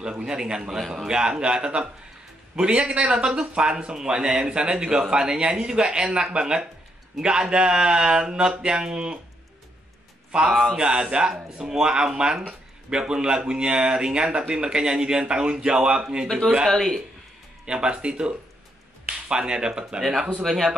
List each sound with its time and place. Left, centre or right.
0.0 s speech: right
0.7 s speech: centre
1.0 s speech: centre
3.1 s speech: centre
10.5 s speech: centre
10.8 s speech: right
16.6 s speech: centre
17.6 s speech: right
20.4 s speech: centre